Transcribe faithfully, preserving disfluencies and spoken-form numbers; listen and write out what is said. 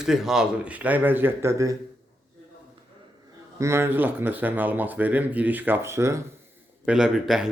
Lifti hazır işlək vəziyyətdədir. Mənzil haqqında sizə məlumat verim. Giriş qapısı belə bir dəhliz.